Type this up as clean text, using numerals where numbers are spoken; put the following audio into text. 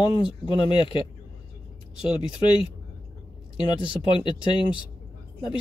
One's going to make it. So there'll be three, you know, disappointed teams. Maybe.